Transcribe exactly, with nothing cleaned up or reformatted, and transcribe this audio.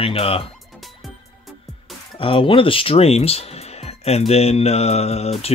Uh, uh, one of the streams, and then uh, to